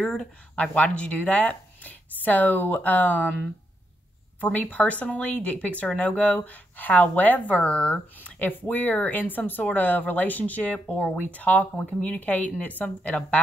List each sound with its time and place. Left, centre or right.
0.0 s speech: centre; by 3.3 s left
4.4 s speech: left
8.4 s speech: left